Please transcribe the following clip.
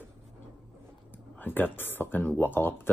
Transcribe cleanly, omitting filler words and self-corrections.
I got fucking walloped.